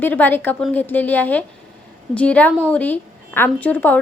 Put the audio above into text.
बारीक कापून घेतलेली आहे, जिरा, मोहरी, आमचूर पावडर.